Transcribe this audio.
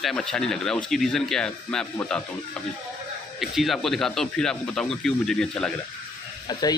Time अच्छा नहीं लग रहा है। उसकी रीज़न क्या है मैं आपको बताता हूँ। अभी एक चीज़ आपको दिखाता हूँ, फिर आपको बताऊँगा क्यों मुझे नहीं अच्छा लग रहा है। अच्छा।